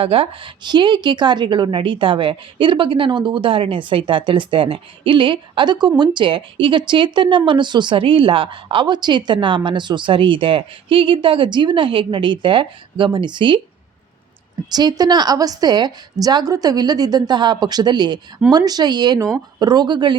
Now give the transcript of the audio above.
ಹೇಗೆ ಕಾರ್ಯಗಳು ನಡೀತಾವೆ, ಇದ್ರ ಬಗ್ಗೆ ನಾನು ಒಂದು ಉದಾಹರಣೆ ಸಹಿತ ತಿಳಿಸ್ತೇನೆ ಇಲ್ಲಿ. ಅದಕ್ಕೂ ಮುಂಚೆ ಈಗ ಚೇತನ ಮನಸ್ಸು ಸರಿ ಇಲ್ಲ, ಅವಚೇತನ ಮನಸ್ಸು ಸರಿ ಇದೆ. ಹೀಗಿದ್ದಾಗ ಜೀವನ ಹೇಗೆ ನಡೆಯುತ್ತೆ ಗಮನಿಸಿ. ಚೇತನ ಅವಸ್ಥೆ ಜಾಗೃತವಿಲ್ಲದಿದ್ದಂತಹ ಪಕ್ಷದಲ್ಲಿ ಮನುಷ್ಯ ಏನು ರೋಗಗಳಿಂದ.